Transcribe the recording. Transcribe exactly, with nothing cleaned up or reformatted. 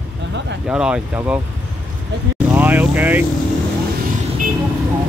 Dạ rồi, chào cô. Rồi ok.